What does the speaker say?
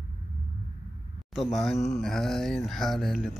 طبعا هاي الحالة اللي.